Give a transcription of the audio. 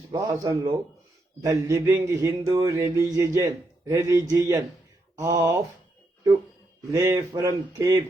విశ్వాసంలో the living Hindu religion of to lay from Cape.